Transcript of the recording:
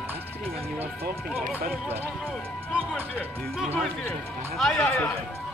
Actually, when you were talking, I felt that. You have I have the sensation.